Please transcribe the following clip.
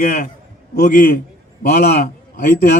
ಹೋಗಿ ಭಾಳ ಐತಿಹಾಸಿಕ.